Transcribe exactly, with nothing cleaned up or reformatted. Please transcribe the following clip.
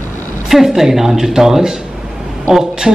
fifteen hundred dollars, or two.